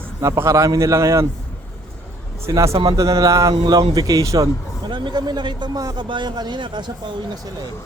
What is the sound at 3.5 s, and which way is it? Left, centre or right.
Speech, right.